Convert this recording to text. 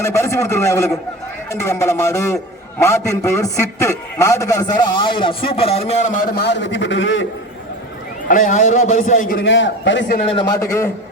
பரிசு கொடுத்துருங்க அவங்களுக்கு. அம்பல மாடு, மாட்டின் பெயர் சித்து. மாட்டுக்கார சார் 1000. சூப்பர், அருமையான மாடு. மாடு வெற்றி பெற்றது. அண்ணா 1000 ரூபாய் பரிசு வாங்கிக்கிறீங்க. பரிசு என்ன இந்த மாட்டுக்கு?